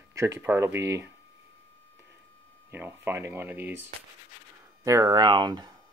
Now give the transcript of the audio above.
Tricky part will be, you know, finding one of these. They're around.